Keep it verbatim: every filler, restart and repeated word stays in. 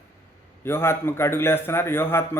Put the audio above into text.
వ్యూహాత్మక అడుగులేస్తున్నారు. వ్యూహాత్మక.